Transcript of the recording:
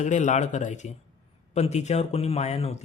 सगळे लाड करायचे, पण तिच्यावर कोणी माया नव्हती.